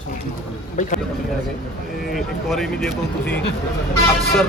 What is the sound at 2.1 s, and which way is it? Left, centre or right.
Speech, centre.